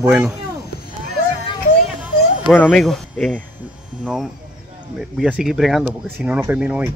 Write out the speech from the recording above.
Bueno, amigos, no voy a seguir bregando porque si no, no termino hoy.